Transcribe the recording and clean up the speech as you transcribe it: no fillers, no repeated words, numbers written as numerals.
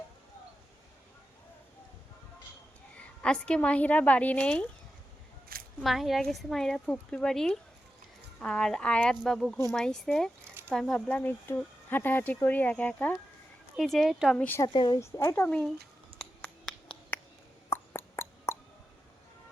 আজকে মাহিরা বাড়ি নেই, মাহিরা গেছে মাহিরা ফুপ্পি বাড়ি, আর আয়াত বাবু ঘুমাইছে। তো আমি ভাবলাম একটু হাঁটাহাঁটি করি একা একা। এই যে টমির সাথে রয়েছে, এই টমি।